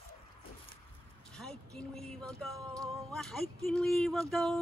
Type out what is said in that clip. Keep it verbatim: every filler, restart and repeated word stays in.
Hiking we will go, a hiking we will go.